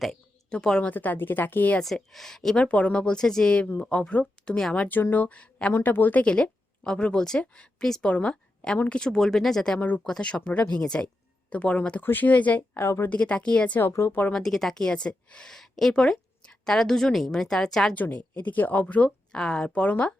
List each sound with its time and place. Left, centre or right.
0.5 s speech: centre
0.9 s speech: left
1.8 s speech: centre
2.6 s speech: centre
5.7 s a woman's voice: left
13.9 s speech: left
14.3 s speech: centre
17.9 s speech: left
19.3 s speech: centre